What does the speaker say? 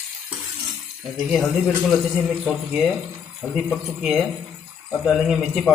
देखिए हल्दी बिल्कुल अच्छे से मिक्स हो चुकी है, हल्दी पक चुकी है। अब डालेंगे मिर्ची पाउडर।